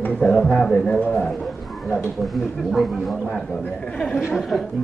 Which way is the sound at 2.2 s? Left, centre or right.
Centre.